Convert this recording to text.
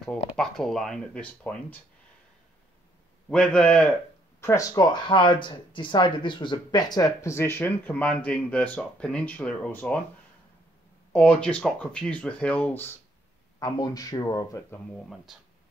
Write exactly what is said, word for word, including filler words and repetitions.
Battle line at this point. Whether Prescott had decided this was a better position, commanding the sort of peninsula it was on, or just got confused with Hill's, I'm unsure of at the moment.